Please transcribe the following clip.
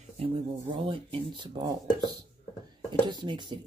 And we will roll it into balls. It just makes it